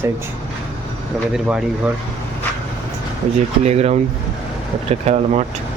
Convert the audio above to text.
Side লোকেদের বাড়ি ঘর, ওই যে প্লেগ্রাউন্ড, একটা খেলার মাঠ।